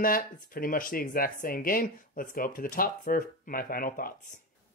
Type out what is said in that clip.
That, it's pretty much the exact same game. Let's go up to the top for my final thoughts.